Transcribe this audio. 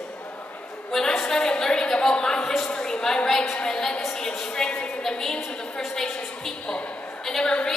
When I started learning about my history, my rights, my legacy, and strength within the means of the First Nations people, I never